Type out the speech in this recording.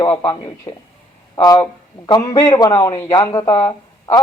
જવા પામ્યું છે. આ ગંભીર બનાવની જાણ થતાં.